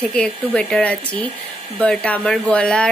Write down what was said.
থেকে একটু বেটার আছি, বাট আমার গলার।